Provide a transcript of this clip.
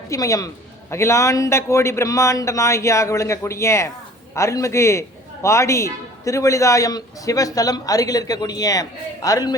சக்திமயம் அகிலாண்ட கோடி பிரம்மாண்ட நாயகியாக விளங்கக்கூடிய அருள்மிகு பாடி திருவலிதாயம் சிவஸ்தலம் அருகில் இருக்கக்கூடிய அருள்மிகு.